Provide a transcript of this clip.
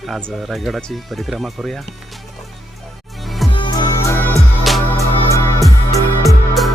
आज रायगडाची परिक्रमा करूया.